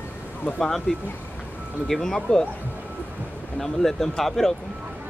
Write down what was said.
I'm going to find people, I'm going to give them my book, and I'm going to let them pop it open.